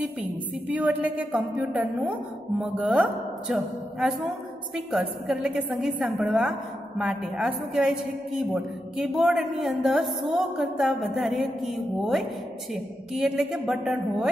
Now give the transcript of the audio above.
CPU. CPU એટલે કે કમ્પ્યુટરનું મગજ. આ શું? સ્પીકર. સ્પીકર એટલે કે સંગીત સાંભળવા માટે. આ શું કહેવાય છે? કીબોર્ડ. કીબોર્ડની અંદર 100 કરતાં વધારે કી હોય છે. કી એટલે કે બટન હોય.